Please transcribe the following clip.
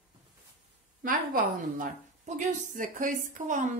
Merhaba hanımlar. Bugün size kayısı kıvamında